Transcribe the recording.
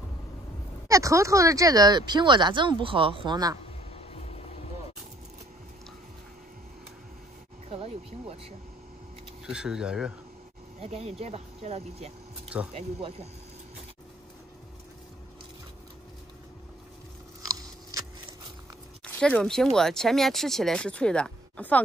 这头头的这个苹果咋这么不好红呢？可乐有苹果吃。这是俩人。来，赶紧摘吧，摘了给姐。走，赶紧过去。这种苹果前面吃起来是脆的，放。